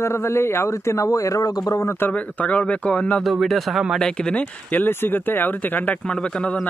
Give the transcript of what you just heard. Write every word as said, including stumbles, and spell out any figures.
ದರದಲ್ಲಿ ಯಾವ ರೀತಿ ನಾವು ಎರೆಹುಳ ಗೊಬ್ಬರವನ್ನು ತರಬೇಕು ತಗೊಳ್ಬೇಕು ಅನ್ನೋದು ವಿಡಿಯೋ ಸಹ ಮಾಡಿ ಹಾಕಿದ್ದೀನಿ. ಎಲ್ಲಿ ಸಿಗುತ್ತೆ, ಯಾವ ರೀತಿ ಕಾಂಟ್ಯಾಕ್ಟ್ ಮಾಡಬೇಕು ಅನ್ನೋದನ್ನು.